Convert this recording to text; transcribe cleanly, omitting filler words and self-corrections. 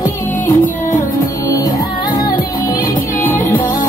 인연이 아니길.